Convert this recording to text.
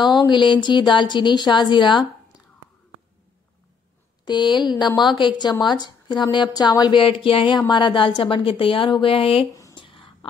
लौंग, इलायची, दालचीनी, शाहजीरा, तेल, नमक 1 चम्मच। फिर हमने अब चावल भी ऐड किया है। हमारा दालचा बन के तैयार हो गया है।